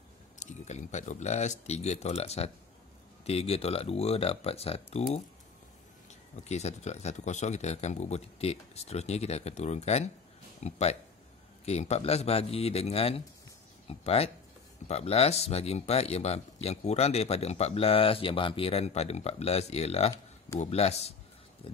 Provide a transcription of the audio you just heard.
3 kali 4, 12. 3 tolak 1, 3 tolak 2 dapat 1. Okey, 1 tolak 1, 0. Kita akan bubuh titik. Seterusnya kita akan turunkan 4. Okey, 14 bahagi dengan 4. 14 bahagi 4, yang kurang daripada 14, yang berhampiran pada 14 ialah 12.